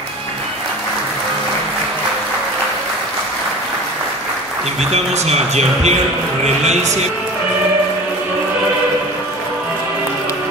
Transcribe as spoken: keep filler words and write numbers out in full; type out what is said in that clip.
Invitamos a Jean-Pierre Relaice.